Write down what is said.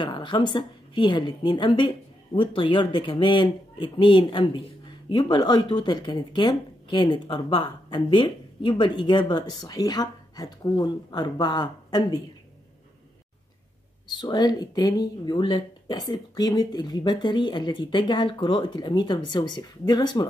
على 5 فيها ال 2 امبير، والتيار ده كمان 2 امبير. يبقى ال I total كانت كام؟ كانت 4 امبير. يبقى الإجابة الصحيحة هتكون 4 امبير. السؤال الثاني بيقول لك احسب قيمة ال V battery التي تجعل قراءة الأميتر بتساوي صفر. دي الرسمة.